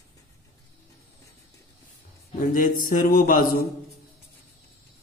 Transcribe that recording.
म्हणजे सर्व बाजू.